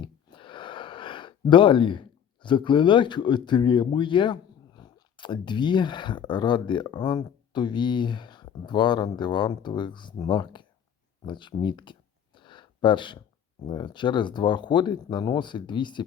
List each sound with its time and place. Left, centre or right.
0.0 s speech: left
11.3 s a sound: centre
13.7 s speech: centre